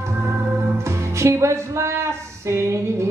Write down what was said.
She was last seen.